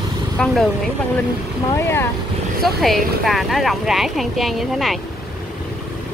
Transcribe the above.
Con đường Nguyễn Văn Linh mới xuất hiện và nó rộng rãi khang trang như thế này.